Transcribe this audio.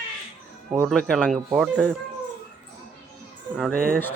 உருளைக்கிழங்கு போட்டு அப்படியே.